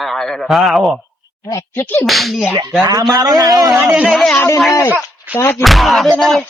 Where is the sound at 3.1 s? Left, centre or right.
Right.